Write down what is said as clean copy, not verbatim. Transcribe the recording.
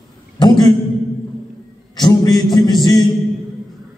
Bugün Cumhuriyetimizin